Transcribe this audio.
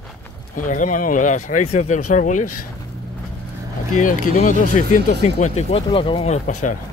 Las ramas no, las raíces de los árboles. Aquí el kilómetro 654 lo acabamos de pasar.